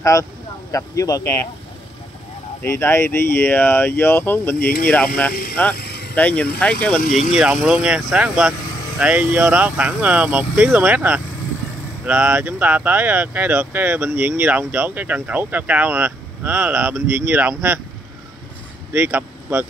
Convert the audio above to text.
Thơ cặp dưới bờ kè. Thì đây đi về vô hướng bệnh viện Nhi Đồng nè. Đó, đây nhìn thấy cái bệnh viện Nhi Đồng luôn nha, sát bên. Đây vô đó khoảng 1 km à là chúng ta tới cái được cái bệnh viện Nhi Đồng, chỗ cái cần cẩu cao cao nè. Đó là bệnh viện Nhi Đồng ha. Đi cặp bờ.